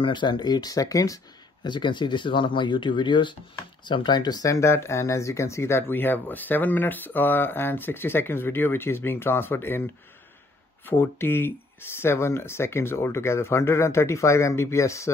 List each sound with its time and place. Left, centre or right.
0.0 s speech: centre
10.9 s speech: centre